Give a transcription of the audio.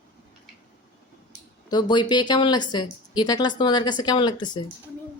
তো বই পেয়ে কেমন লাগছে? গীতা ক্লাস তোমাদের কাছে কেমন লাগতেছে? অনেক।